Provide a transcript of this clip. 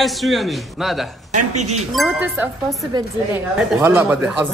شو يعني؟ مدح. NPD. Notice of possible delay. وهلا بدي.